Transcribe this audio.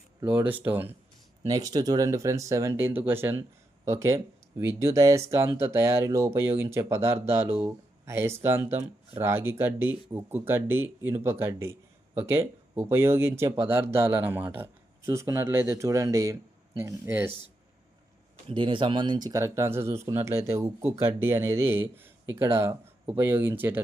Lodestone. Next చూడండి friends, 17th question. Okay, విద్యుత్ అయస్కాంత తయారీలో ఉపయోగించే పదార్థాలు అయస్కాంతం, రాగి కడ్డీ, ఉక్కు కడ్డీ, ఇనుప కడ్డీ. ఓకే, ఉపయోగించే పదార్థాలు అన్నమాట. చూసుకున్నట్లయితే చూడండి, ఎస్, దీనికి సంబంధించి కరెక్ట్ ఆన్సర్ చూసుకున్నట్లయితే ఉక్కు కడ్డీ అనేది ఇక్కడ ఉపయోగించేట.